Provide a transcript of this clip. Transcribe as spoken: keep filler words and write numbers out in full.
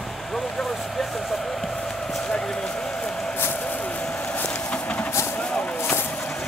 Je vois mon père le super comme ça fait. Là, il est monté, il a dit.